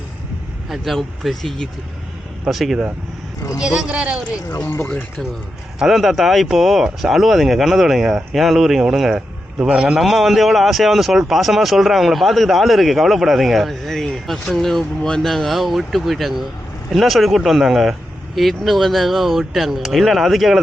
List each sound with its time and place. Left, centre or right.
0.7 s a man's voice: centre
4.6 s speech: left
5.8 s a man's voice: centre
10.0 s a man's voice: centre